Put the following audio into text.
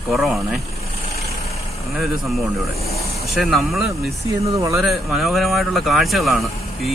കുറവാണേ. അങ്ങനെ ഒരു സംഭവമുണ്ട് ഇവിടെ. പക്ഷെ നമ്മൾ മിസ് ചെയ്യുന്നത് വളരെ മനോഹരമായിട്ടുള്ള കാഴ്ചകളാണ്. ഈ